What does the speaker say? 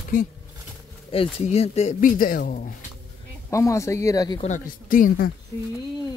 Aquí el siguiente video. Vamos a seguir aquí con la Cristina. Sí.